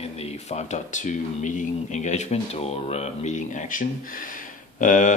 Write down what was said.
In the 5.2 meeting engagement or meeting action.